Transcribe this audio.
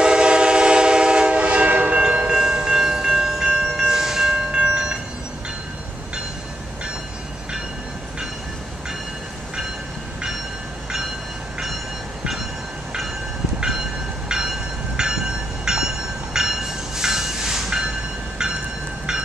(no speech)